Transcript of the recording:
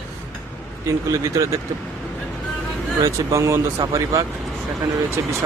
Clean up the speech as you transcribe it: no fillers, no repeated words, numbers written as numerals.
3 kilo ভিতরে দেখতে রয়েছে বঙ্গবন্ধু সাফারি পার্ক, সেখানে রয়েছে বিশাল।